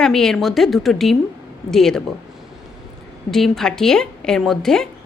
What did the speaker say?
আমি এর মধ্যে দুটো ডিম দিয়ে দেবো। ডিম ফাটিয়ে এর মধ্যে।